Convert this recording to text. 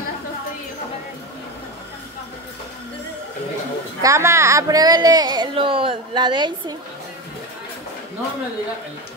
Cama, apruébele la Daisy. No me diga.